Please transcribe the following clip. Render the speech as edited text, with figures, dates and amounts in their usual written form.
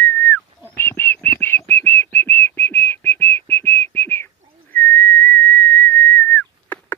(no speech)